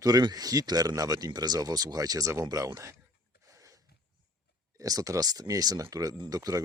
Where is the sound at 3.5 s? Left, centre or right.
Right.